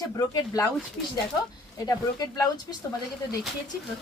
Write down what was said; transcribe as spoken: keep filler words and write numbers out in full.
Brocade blouse piece দেখো, এটা brocade blouse piece তোমাদেরকে তো দেখিয়েছি।